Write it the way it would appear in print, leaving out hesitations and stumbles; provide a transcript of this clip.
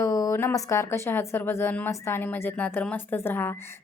नमस्कार, कसे आहात सर्वजण? मस्त आणि मजेत ना? तर मस्तच राहा.